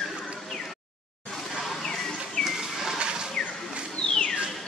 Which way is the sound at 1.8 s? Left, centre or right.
Centre.